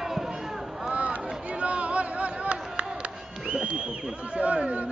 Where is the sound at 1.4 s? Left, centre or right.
Right.